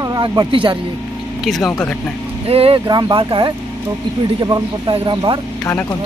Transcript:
और आग बढ़ती जा रही है। किस गांव का घटना है? ये ग्राम बार का है, तो पीपीडी के बगल में पड़ता है ग्राम बार। थाना कौन?